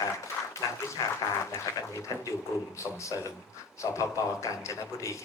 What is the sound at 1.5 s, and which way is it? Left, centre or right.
Speech, left.